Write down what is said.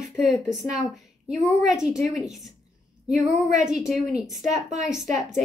Purpose. Now, you're already doing it. You're already doing it step by step, day